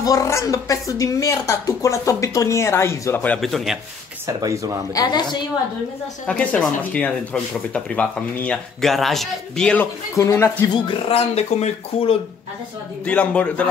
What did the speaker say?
Lavorando, pezzo di merda, tu con la tua betoniera a Isola, poi la betoniera. Che serve a Isola una betoniera? E adesso io vado in mezzo a A che serve una mascherina dentro in proprietà privata mia, garage, bielo, con una TV grande come il culo Adesso vado in della.